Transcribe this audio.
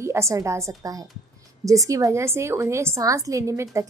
असर डाल सकता है, जिसकी वजह से उन्हें सांस लेने में तकलीफ।